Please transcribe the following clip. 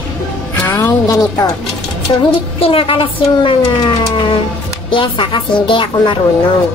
Ay ganito. So, hindi ko kinakalas yung mga pyesa kasi hindi ako marunong.